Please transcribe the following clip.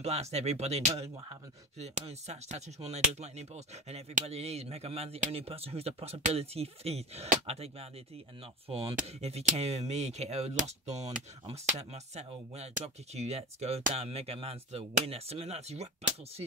Blast. Everybody knows what happened to their own Sash Tattoos tornadoes, lightning bolts, and everybody needs Mega Man's the only person who's the possibility feed. I take validity and not fawn. If you came with me, KO lost dawn. I'ma set my settle when I drop kick you. Let's go down. Mega Man's the winner. Similarity rap battle.